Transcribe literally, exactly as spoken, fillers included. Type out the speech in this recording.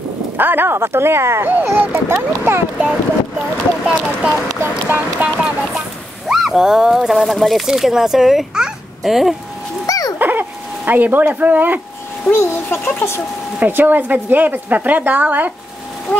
Ah non, on va retourner à... Oh, ça va m'revoler dessus, je suis quasiment sûr. Hein? Ah, il est beau le feu, hein? Oui, il fait très très chaud. Il fait chaud, hein, ça fait du bien parce qu'il fait frais dehors, hein?